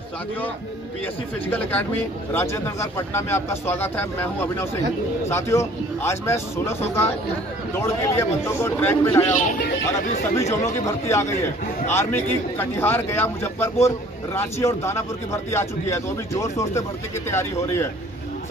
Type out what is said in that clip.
साथियों, PSC physical academy Rajendra Nagar Patna में आपका स्वागत है। मैं हूं अभिनव सिंह। साथियों, आज मैं 1600 का दौड़ के लिए बंदों को ट्रैक में लाया हूं और अभी सभी जोनों की भर्ती आ गई है। आर्मी की कटिहार, गया, मुजफ्फरपुर, रांची और दानापुर की भर्ती आ चुकी है। तो अभी जोर शोर से भर्ती की तैयारी हो रही है।